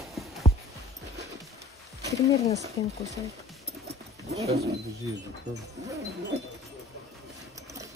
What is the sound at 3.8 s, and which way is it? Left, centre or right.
Wild animals, right.